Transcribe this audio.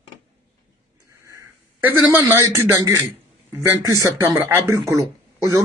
Événement na iti dangiri 28 septembre abril kolo. Aujourd'hui.